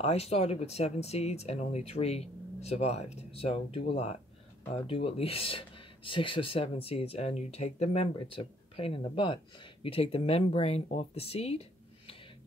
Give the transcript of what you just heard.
I started with 7 seeds and only 3 survived. So do a lot. Do at least 6 or 7 seeds, and you take the membrane. It's a pain in the butt. You take the membrane off the seed.